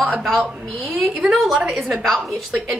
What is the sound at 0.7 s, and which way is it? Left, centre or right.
Speech, centre.